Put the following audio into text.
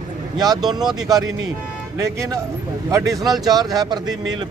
यहाँ दोनों अधिकारी नहीं, लेकिन एडिशनल चार्ज है प्रदीप मील।